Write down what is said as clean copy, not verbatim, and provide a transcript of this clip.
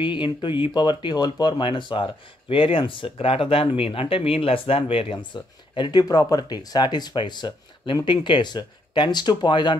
Into e power t whole power minus r. Variance greater than mean అంటే mean less than variance. Additive property satisfies. Limiting case tends to Poisson.